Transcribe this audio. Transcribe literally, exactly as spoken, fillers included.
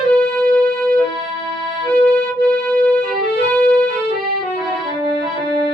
(no speech)